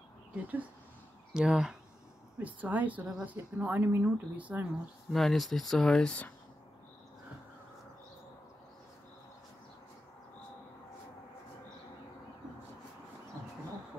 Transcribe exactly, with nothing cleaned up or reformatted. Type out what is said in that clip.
Geht es? Ja. Ist zu heiß oder was? Ich habe genau eine Minute, wie es sein muss. Nein, ist nicht zu heiß. Ich bin auch